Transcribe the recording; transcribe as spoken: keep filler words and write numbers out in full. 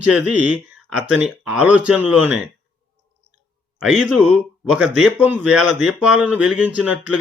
అతని ఆలోచనలోనే. ఐదు, ఒక దీపం వేల దీపాలను వెలిగించినట్లు.